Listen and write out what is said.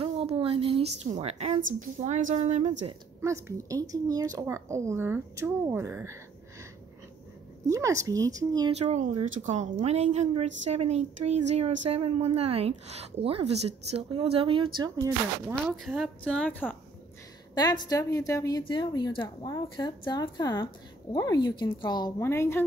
Available in any store and supplies are limited. Must be 18 years or older to order. You must be 18 years or older to call 1-800-783-0719 or visit www.wowcup.com. That's www.wowcup.com, or you can call 1-800.